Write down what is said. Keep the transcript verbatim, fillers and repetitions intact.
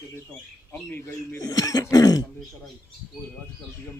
के देता हूँ। अम्मी गई मेरी लेकर आई। वो आजकल।